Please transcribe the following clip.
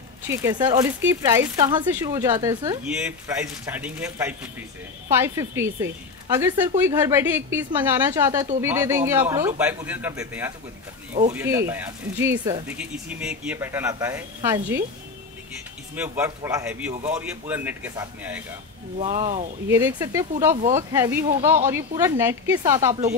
ठीक है सर, और इसकी प्राइस कहाँ से शुरू हो जाता है सर? ये प्राइस स्टार्टिंग है 550 से। 550 से। अगर सर कोई घर बैठे एक पीस मंगाना चाहता है तो भी दे देंगे आप लोग? हम लोग बाय कुरियर कर देते हैं, यहाँ से कोई दिक्कत नहीं है, कुरियर जाता है यहाँ से। जी सर। देखिए इसी में एक ये पैटर्न आता है। हाँ जी। देखिए इसमें वर्क थोड़ा हैवी होगा और ये पूरा नेट के साथ में आएगा। वाह, ये देख सकते हैं पूरा वर्क हैवी होगा और ये पूरा नेट के साथ आप लोगों।